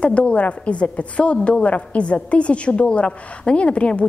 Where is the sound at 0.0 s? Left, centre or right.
Left.